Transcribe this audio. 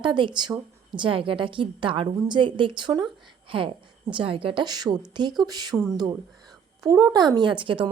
দেখছো জায়গাটা কি দারুণ যে দেখছো না? হ্যাঁ, জায়গাটা সত্যিই খুব সুন্দর। পুরোটা আমি আজকে।